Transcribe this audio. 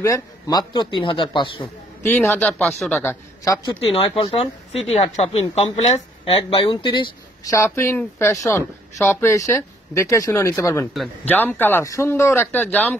মাত্র 3500, 3500 টাকা। 67 নয়াপল্টন, সিটি হাট shopping complex, 1/29, Shafin fashion শপে এসে দেখে শুনে নিতে পারবেন। জাম কালার, সুন্দর একটা জাম।